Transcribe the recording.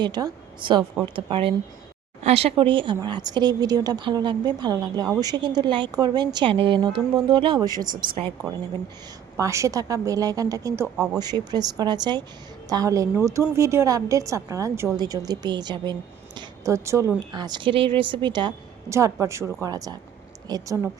এটা সার্ভ করতে পারেন। আশা করি আমার আজকের এই ভিডিওটা ভালো লাগবে। ভালো লাগলে অবশ্যই কিন্তু লাইক করবেন, চ্যানেলে নতুন বন্ধু হলে অবশ্যই সাবস্ক্রাইব করে নেবেন, পাশে থাকা বেল আইকনটা কিন্তু অবশ্যই প্রেস করা চাই, তাহলে নতুন ভিডিওর আপডেটস আপনারা জলদি জলদি পেয়ে যাবেন। তো চলুন আজকের এই রেসিপিটা ঝটপট শুরু করা যাক। এর জন্য